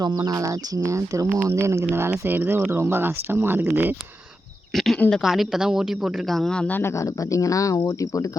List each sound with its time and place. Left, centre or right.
0.2 s speech: right
4.7 s a sound: centre
4.9 s a woman's voice: centre
5.2 s speech: centre
6.7 s speech: left
6.9 s speech: left